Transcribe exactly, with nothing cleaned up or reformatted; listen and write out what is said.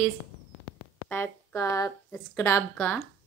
इस पैक का, स्क्रब का।